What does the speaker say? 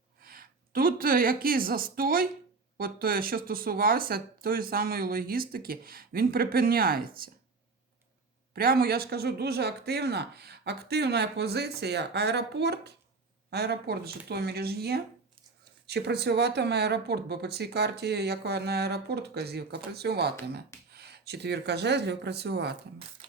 Тут якийсь застой, от що стосувався тої самої логістики, він припиняється. Прямо, я ж кажу, дуже активна, активна позиція. Аеропорт. Аеропорт в Житомирі ж є. Чи працюватиме аеропорт? Бо по цій карті, як на аеропорт вказівка, працюватиме. Четвірка жезлів працюватиме.